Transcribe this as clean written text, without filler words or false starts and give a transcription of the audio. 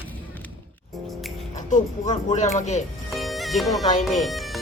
এত উপকার করে আমাকে যে কোনো টাইমে।